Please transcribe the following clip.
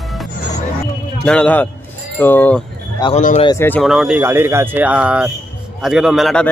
না ধর। তো এখন আমরা এসে গেছি মোটামুটি গাড়ির কাছে। আর আজকে তো মেলাটা।